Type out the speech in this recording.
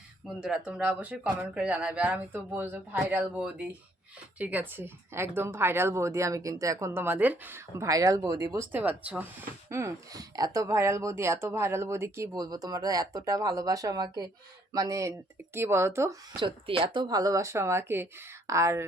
বন্ধুরা, তোমরা অবশ্যই কমেন্ট করে জানাবে। আর আমি তো বলবো ভাইরাল বৌদি, ঠিক আছে, একদম ভাইরাল বৌদি। আমি কিন্তু এখন তোমাদের ভাইরাল বৌদি, বুঝতে পারছো? এত ভাইরাল বৌদি, এত ভাইরাল বৌদি, কি বলবো, তোমরা এতটা ভালোবাসো আমাকে, মানে কি বলতো, সত্যি এত ভালোবাসো আমাকে। আর।